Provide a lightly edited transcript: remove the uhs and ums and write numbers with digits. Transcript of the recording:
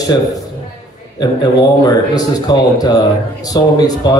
Shift at Walmart. This is called Soul Meets Body.